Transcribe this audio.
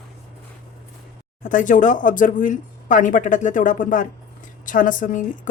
आता जेवढं ऑब्झर्व होईल पाणी बटाट्यातलं तेवढं आपण बाहेर छान असं मी.